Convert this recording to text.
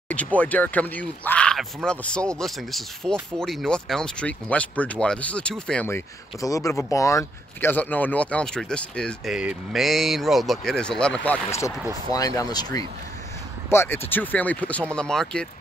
It's your boy Derek coming to you live from another sold listing. This is 440 North Elm Street in West Bridgewater. This is a two-family with a little bit of a barn. If you guys don't know North Elm Street, this is a main road. Look, it is 11 o'clock and there's still people flying down the street. But it's a two-family. Put this home on the market.